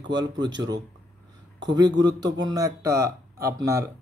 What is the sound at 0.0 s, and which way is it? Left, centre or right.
Speech, centre.